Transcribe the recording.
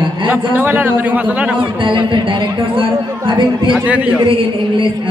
And just because of the most talented director sir having PhD degree in English.